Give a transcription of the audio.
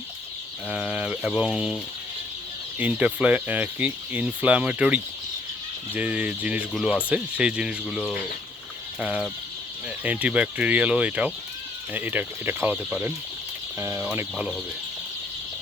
এবং ইনফ্ল্যামেটরি যে জিনিসগুলো আছে সেই জিনিসগুলো, অ্যান্টিব্যাকটেরিয়ালও এটা খাওয়াতে পারেন, অনেক ভালো হবে।